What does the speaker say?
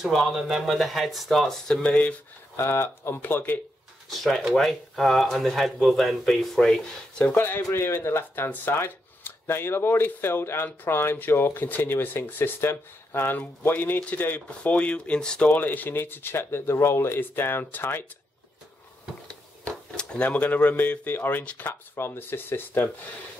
On, and then when the head starts to move, unplug it straight away, and the head will then be free. So we've got it over here in the left hand side. Now you'll have already filled and primed your continuous ink system, and what you need to do before you install it is you need to check that the roller is down tight, and then we're going to remove the orange caps from the system.